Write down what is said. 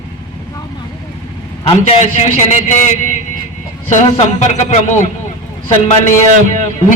आमच्या शिवसेनेचे सहसंपर्क प्रमुख सन्माननीय.